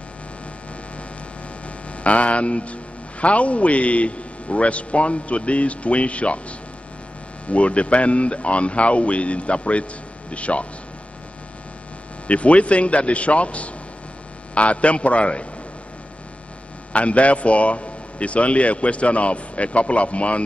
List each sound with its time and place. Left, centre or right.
1.9 s speech: left
7.4 s speech: left
12.3 s speech: left
16.9 s speech: left